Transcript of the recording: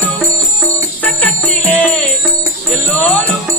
சட்டத்திலே எல்லோரும்.